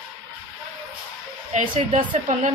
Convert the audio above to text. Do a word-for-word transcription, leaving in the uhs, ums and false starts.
ऐसे ही दस से पंद्रह।